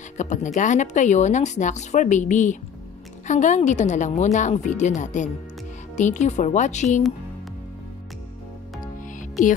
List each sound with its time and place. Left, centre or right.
0.2 s speech: left
9.0 s music: left